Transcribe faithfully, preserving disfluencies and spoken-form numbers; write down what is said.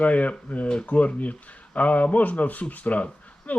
е, корні, а можна в субстрат. Ну,